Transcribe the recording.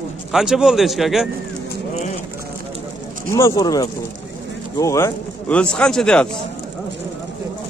Qancha bo'ldi echki aka? Umuman so'ramayapsiz. Yo'q, a? O'zi qancha deyapsiz?